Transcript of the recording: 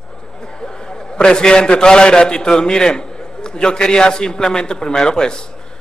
Presidente, toda la gratitud. Miren, yo quería simplemente primero, pues,